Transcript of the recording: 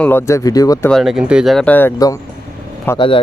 লজ্জায় ভিডিও করতে পারি না, কিন্তু এই জায়গাটা একদম ফাঁকা জায়গা।